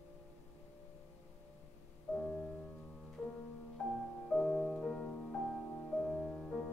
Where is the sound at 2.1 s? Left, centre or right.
Centre.